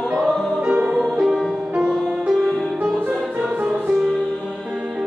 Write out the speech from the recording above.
我为父神就说是。